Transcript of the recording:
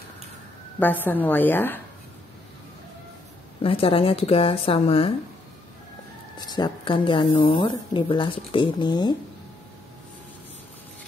Basang wayah. Nah, caranya juga sama. Siapkan janur, dibelah seperti ini.